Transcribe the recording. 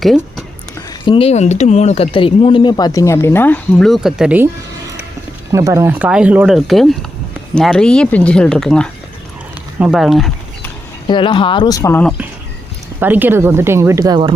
இங்கேயும் வந்துட்டு 3 கத்தரி, மூணுமே பார்த்தீங்க அப்படின்னா ப்ளூ கத்தரி. இங்கே பாருங்கள், காய்களோடு இருக்குது. நிறைய பிஞ்சுகள் இருக்குங்க. இங்கே பாருங்கள், இதெல்லாம் ஹார்வெஸ்ட் பண்ணணும். பறிக்கிறதுக்கு வந்துட்டு எங்கள் வீட்டுக்காரர் வரணும்.